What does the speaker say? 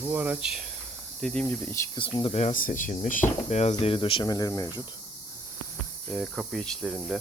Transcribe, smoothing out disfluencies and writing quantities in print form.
Bu araç dediğim gibi iç kısmında beyaz seçilmiş. Beyaz deri döşemeleri mevcut. Kapı içlerinde.